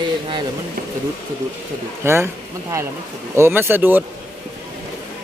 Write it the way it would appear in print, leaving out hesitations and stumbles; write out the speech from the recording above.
ถ่ายแล้วมันสะดุดสะดุดสะดุด ฮะ มันถ่ายแล้วมันสะดุด โอ้มันสะดุด